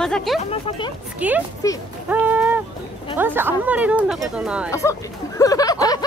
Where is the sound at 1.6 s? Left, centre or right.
Centre.